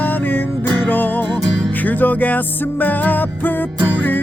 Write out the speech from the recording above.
힘들어. 그저 가슴 아플 뿐이.